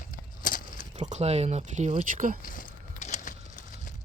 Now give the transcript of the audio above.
Проклеєна плівочка.